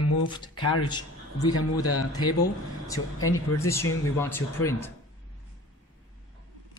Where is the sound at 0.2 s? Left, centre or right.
Centre.